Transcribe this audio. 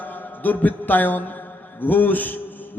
দুর্বৃত্তায়ন, ঘুষ,